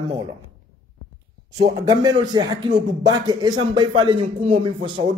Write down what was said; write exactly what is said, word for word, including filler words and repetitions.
Molo. So Gambianol se hakkilo tu bake Essa Mbye Faal ñin kumo min fo Saudi.